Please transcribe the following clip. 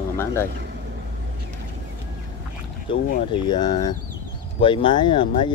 Máng đây. Chú thì quay máy.